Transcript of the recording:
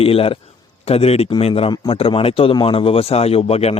Dealer, கதிரடிக்கும் இயந்திரம் மற்றும் அனைத்து விதமான விவசாய உபகரண.